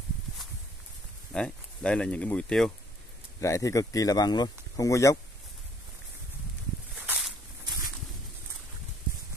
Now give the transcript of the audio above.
Đấy, đây là những cái bụi tiêu. Rẫy thì cực kỳ là bằng luôn, không có dốc.